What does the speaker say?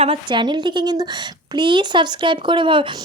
আমার চ্যানেলটিকে কিন্তু প্লিজ সাবস্ক্রাইব করে।